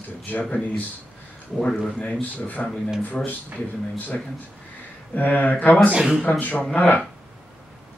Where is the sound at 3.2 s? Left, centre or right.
Centre.